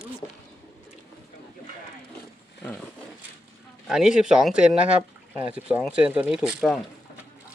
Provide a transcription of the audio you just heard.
อันนี้ 12 เซนนะครับ 12 เซนตัวนี้ถูกต้อง